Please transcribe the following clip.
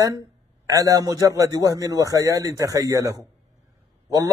على مجرد وهم وخيال تخيله. والله.